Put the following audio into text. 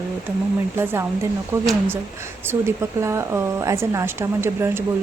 होतं. मग म्हटलं जाऊन दे, नको घेऊन जाऊ. सो दीपकला ॲज अ नाश्ता म्हणजे ब्रंच बोलू.